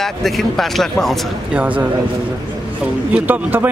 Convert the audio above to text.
लाखदेखि 5 लाखमा आउँछ। ए हजुर हजुर हजुर। यो तपाईँ।